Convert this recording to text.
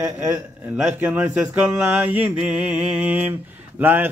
לך כנוס את כל היהודים. לך.